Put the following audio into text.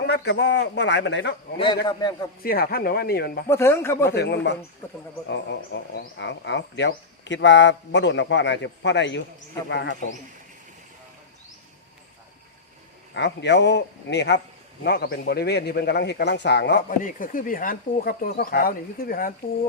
มัดก็บ่หลายปานใดเนาะ แม่นครับแม่นครับ 4-5 พันประมาณนี้มันบ่ บ่ถึงครับบ่ถึง บ่ถึงมันบ่ บ่ถึงครับบ่ อ๋อเอาเดี๋ยวคิดว่าบ่โดนหรอกพ่อน่าจะพ่อได้อยู่คิดว่าครับผม เอาเดี๋ยวนี่ครับเนาะก็เป็นบริเวณที่เพิ่นกำลังเฮ็ดกำลังสร้างเนาะ ครับอันนี้คือวิหารปูครับตัวขาวๆนี่คือวิหารปู